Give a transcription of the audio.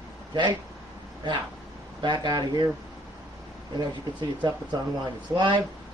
Okay? Now, back out of here. And as you can see, it's up, it's online, it's live.